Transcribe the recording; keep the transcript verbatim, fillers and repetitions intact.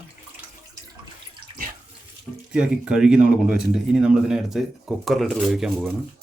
വൃത്തിയാക്കി കഴുകി നമ്മൾ കൊണ്ടുവച്ചിട്ടുണ്ട്. ഇനി നമ്മളിതിനെ എടുത്ത് കുക്കറിലിട്ട് വേവിക്കാൻ പോവുകയാണ്.